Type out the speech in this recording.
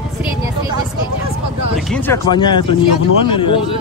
Средняя, средняя, средняя. Прикиньте, как воняет у нее в номере.